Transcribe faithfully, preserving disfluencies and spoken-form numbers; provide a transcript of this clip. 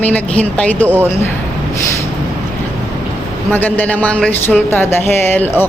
May naghintay doon. Maganda naman resulta dahil.